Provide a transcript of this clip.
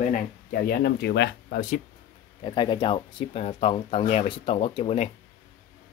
Nặng, chào giá 5,3 triệu, bao ship cả cây cả chậu, ship toàn tận nhà và ship toàn quốc cho bữa nay.